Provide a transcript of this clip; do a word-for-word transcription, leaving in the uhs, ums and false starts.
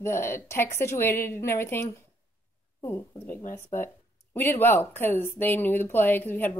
the tech situated and everything. Ooh, it was a big mess, but we did well because they knew the play because we had.